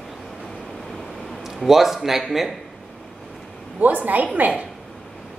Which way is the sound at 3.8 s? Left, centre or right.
Right.